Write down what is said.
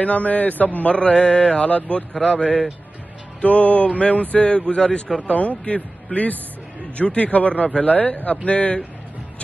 China में सब मर रहे हैं, हालात बहुत ख़राब है, तो मैं उनसे गुजारिश करता हूं कि प्लीज़ झूठी खबर ना फैलाए, अपने।